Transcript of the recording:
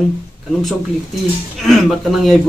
Kan ym shong kli kti bad kan nang ïai.